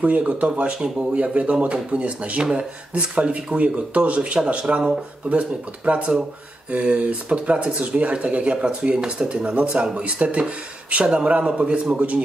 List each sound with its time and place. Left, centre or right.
0.2 s speech: right